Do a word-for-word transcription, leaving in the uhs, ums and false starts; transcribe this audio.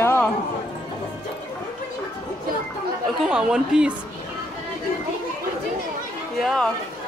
Ja. Oh, guck mal, One Piece. Ja.